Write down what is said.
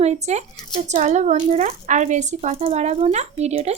হয়েছে। তো চলো বন্ধুরা, আর বেশি কথা বাড়াবো না, ভিডিওটা।